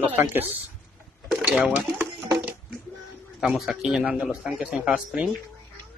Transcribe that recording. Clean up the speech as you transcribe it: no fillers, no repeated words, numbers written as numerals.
Los tanques de agua. Estamos aquí llenando los tanques en Hot Spring.